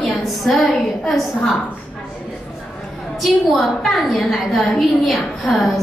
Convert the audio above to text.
年12月20号，经过半年来的酝酿和。